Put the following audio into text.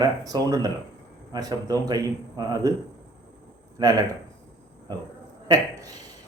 Sound ഉണ്ടല്ലോ, ആ ശബ്ദവും കൈയും അത് ലാലേട്ടൻ. ഓ.